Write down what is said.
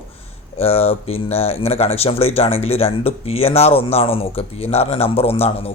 പിന്നെ ഇങ്ങനെ connection flight ആണെങ്കിൽ രണ്ട് PNR ഒന്നാണോ നോക്കുക, PNRന്റെ നമ്പർ ഒന്നാണോ നോക്കുക.